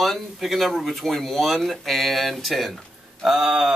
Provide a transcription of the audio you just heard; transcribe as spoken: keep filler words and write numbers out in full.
One, pick a number between one and ten. Uh.